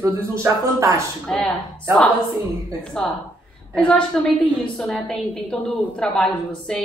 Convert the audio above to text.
Produz um chá fantástico. É, só. Assim. Só. Mas eu acho que também tem isso, né? Tem todo o trabalho de vocês.